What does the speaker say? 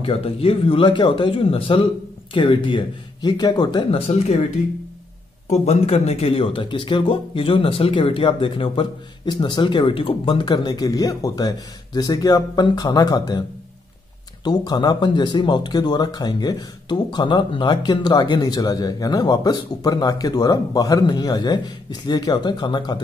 क्या होता है? ये यूवुला क्या होता है, जो नसल कैविटी है, ये क्या करता है, नसल कैविटी को बंद करने के लिए होता है। किसके को? ये जो नसल कैविटी आप देख रहे हैं ऊपर, इस नसल कैविटी को बंद करने के लिए होता है। जैसे कि अपन खाना खाते हैं तो वो खाना अपन जैसे ही माउथ के द्वारा खाएंगे तो वो खाना नाक के अंदर आगे नहीं चला जाए, या ना वापस ऊपर नाक के द्वारा बाहर नहीं आ जाए, इसलिए क्या होता है, खाना खाते।